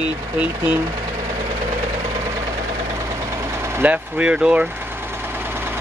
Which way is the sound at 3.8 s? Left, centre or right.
Centre.